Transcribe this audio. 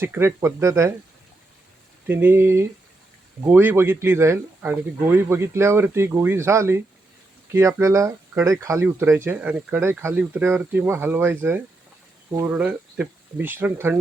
Secret पद्धत आहे. तिने गोळी बघितली जाईल आणि ती गोळी बघितल्यावरती गोळी झाली की आपल्याला कढई खाली उतरायची आहे आणि कढई खाली उतरल्यावरती मग हलवायचं आहे पूर्ण ते मिश्रण थंड.